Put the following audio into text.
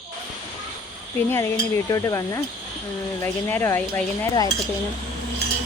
പിന്നെ അത് കഴിഞ്ഞ് വീട്ടിലോട്ട് വന്ന് വൈകുന്നേരമായി. വൈകുന്നേരം ആയപ്പോഴത്തേനും.